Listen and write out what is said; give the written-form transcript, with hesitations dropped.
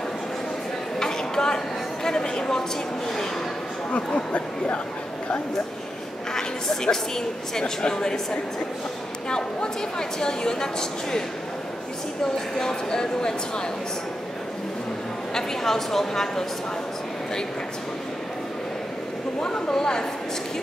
And it got kind of an erotic meaning. Yeah, kind of. In the 16th century already, 17th. Now, what if I tell you, and that's true, you see those Delft earthenware tiles? Every household had those tiles. Very practical. The one on the left is